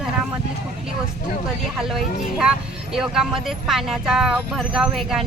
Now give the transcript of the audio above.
घरामधली कुठली वस्तू कधी हलवायची, ह्या योगामध्येच पाण्याचा भरधाव वेगाने.